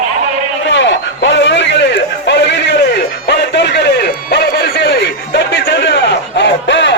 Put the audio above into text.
பல ஊர்களில், பல வீடுகளில், பல தெருக்களில் பல பரிசுகளை தட்டி சென்ற அப்பா.